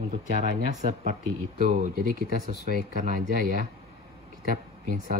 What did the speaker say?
Untuk caranya seperti itu. Jadi kita sesuaikan aja ya. Kita misal.